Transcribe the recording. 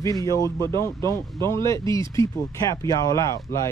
Videos, but don't let these people cap y'all out.